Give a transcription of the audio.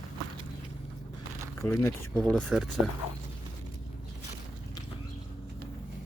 Kolejne jakieś bawole serce.